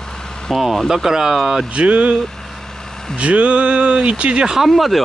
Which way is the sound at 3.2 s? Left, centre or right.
Right.